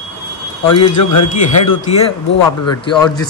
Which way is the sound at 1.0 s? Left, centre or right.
Left.